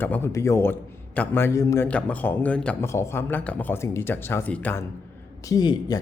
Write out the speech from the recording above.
กลับมาผลประโยชน์ กลับมายืมเงิน กลับมาขอเงิน กลับมาขอความรัก กลับมาขอสิ่งดีจากชาวราศีกันย์ ที่อยาก